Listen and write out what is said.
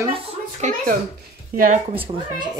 Kijk dan. Ja, kom eens, kom eens, kom eens.